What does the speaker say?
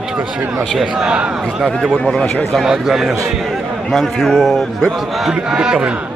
Ci kër Seydina Cheikh, gis naa fi njaboot Mawlana Cheikh Islam Alaaji Ibrahima Niass. Maa ngi fi woo bépp jullit bu dëkk Kaffrine.